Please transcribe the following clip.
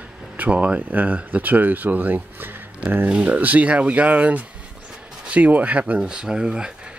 Try the two sort of thing and see how we go and see what happens. So.